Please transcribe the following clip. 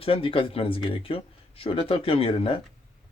Lütfen dikkat etmeniz gerekiyor. Şöyle takıyorum yerine.